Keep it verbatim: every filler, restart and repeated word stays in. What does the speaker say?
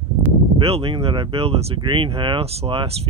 Building that I built as a greenhouse last